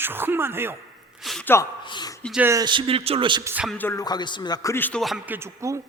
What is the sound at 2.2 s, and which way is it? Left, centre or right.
Speech, centre.